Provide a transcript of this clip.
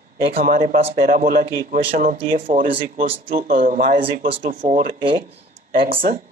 एक हमारे पास पैराबोला की इक्वेशन होती है 4 is equals to y is equals to 4ax।